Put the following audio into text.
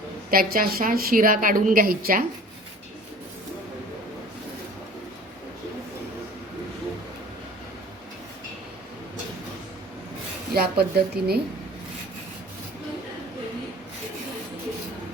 त्याच्या अशा शिरा काढून घ्यायच्या. या पद्धतीने.